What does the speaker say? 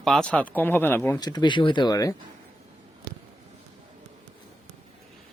5 হাত কম হবে না, বরঞ্চ একটু বেশি হইতে পারে।